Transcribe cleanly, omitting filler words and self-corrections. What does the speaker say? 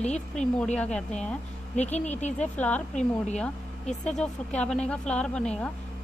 Leaf प्रीमोडिया कहते हैं, लेकिन it is a flower primordia. इससे जो क्या बनेगा, फ्लावर बनेगा।